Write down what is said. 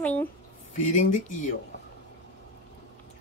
Feeding the eel.